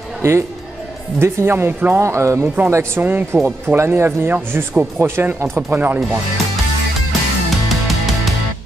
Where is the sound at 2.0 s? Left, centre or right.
Right.